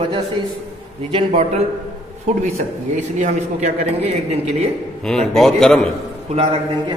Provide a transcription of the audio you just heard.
वजह से इस रीजेंट बॉटल फूट भी सकती है, इसलिए हम इसको क्या करेंगे, एक दिन के लिए बहुत गर्म है, खुला रख देंगे।